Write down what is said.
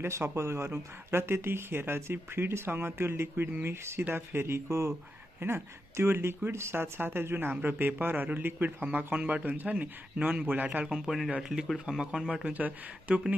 Suppose गरौँ र त्यतिखेर चाहिँ फिडसँग त्यो लिक्विड मिसिँदाखेरिको, हैन, त्यो लिक्विड साथसाथै जुन हाम्रो भेपरहरू लिक्विड फर्ममा कन्भर्ट हुन्छ नि, नन भोलाटाइल कम्पोनेन्टहरू लिक्विड फर्ममा कन्भर्ट हुन्छ, त्यो पनि।